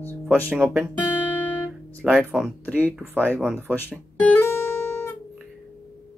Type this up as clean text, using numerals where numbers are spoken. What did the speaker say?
First string open, slide from 3 to 5 on the first string.